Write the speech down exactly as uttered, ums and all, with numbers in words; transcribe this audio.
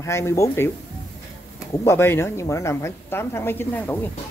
hai mươi bốn triệu. Cũng ba bê nữa nhưng mà nó nằm khoảng tám tháng mấy chín tháng tuổi.